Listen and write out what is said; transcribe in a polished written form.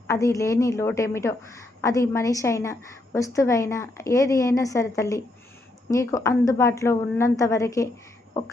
అది లేని లోటేమిటో, అది మనిషి అయినా వస్తువైనా ఏది అయినా సరే తల్లి, నీకు అందుబాటులో ఉన్నంత వరకే.